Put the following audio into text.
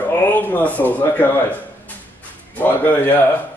Old muscles. Okay, wait. I go, yeah.